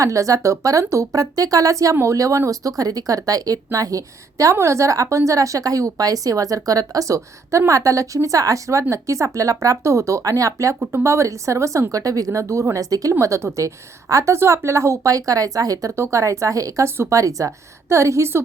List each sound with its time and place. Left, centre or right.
0.0 s speech: right
16.0 s speech: right